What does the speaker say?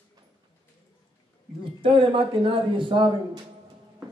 Y ustedes más que nadie saben.